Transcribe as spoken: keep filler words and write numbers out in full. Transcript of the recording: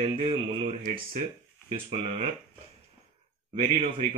முந்நூறு hertz use பண்ணாங்க. Very low frequency.